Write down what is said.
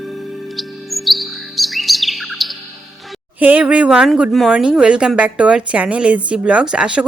Hey everyone, good morning, welcome back to our channel SG blogs. Asha.